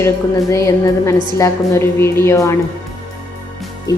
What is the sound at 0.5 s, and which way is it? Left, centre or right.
A woman's voice, centre.